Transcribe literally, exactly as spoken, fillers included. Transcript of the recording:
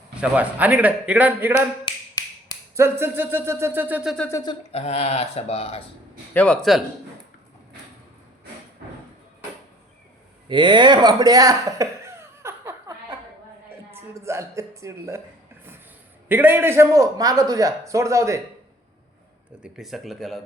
शाबास. आणि इकडे, इकडं आण, इकडं आण. चल चल चल चल चल चल चल चल चल चल चल. हा शाबास. हे बघ, चल. ए बाबड्या, चिड झालं, चिडलं. इकडे इकडे शंभू, माग तुझ्या, सोड, जाऊ दे. तर ते फिसकलं त्याला.